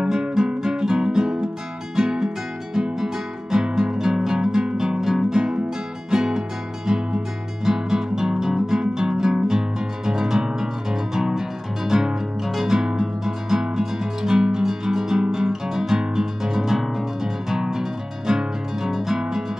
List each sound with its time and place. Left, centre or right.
0.0 s music: centre
7.6 s music: centre